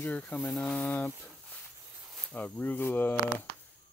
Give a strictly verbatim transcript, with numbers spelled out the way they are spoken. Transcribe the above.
Ginger coming up, arugula.